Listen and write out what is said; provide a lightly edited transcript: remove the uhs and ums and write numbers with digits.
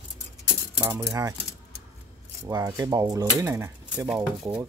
32. Và cái bầu lưỡi này nè, cái bầu của.